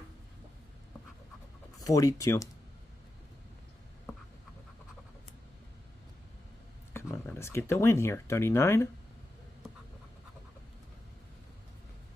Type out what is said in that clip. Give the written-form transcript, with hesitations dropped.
42. Come on, let us get the win here. 39.